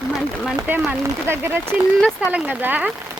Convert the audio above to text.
అంటే మన ఇంటి దగ్గర చిన్న స్థలం కదా.